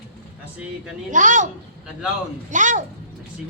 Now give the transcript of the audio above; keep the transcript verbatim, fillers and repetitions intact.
Kasi kanina Law! Kadlawon. Law! Nagsige.